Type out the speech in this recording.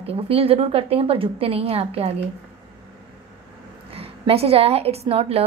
वो फील ज़रूर करते हैं पर झुकते नहीं हैं आपके आगे। मैसेज आया है it's not love.